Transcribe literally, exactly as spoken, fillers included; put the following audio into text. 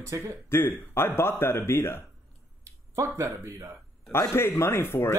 Ticket? Dude, I bought that Abita. Fuck that Abita. I paid money for it.